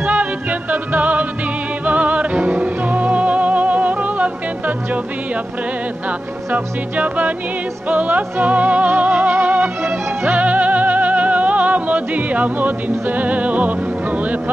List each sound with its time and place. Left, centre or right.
0.0 s music: right